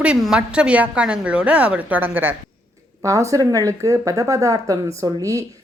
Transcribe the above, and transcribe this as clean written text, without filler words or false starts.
இப்படி மற்ற வியாக்கானங்களோடு அவர் தொடங்குறார். பாசுரங்களுக்கு பதபதார்த்தம் சொல்லி.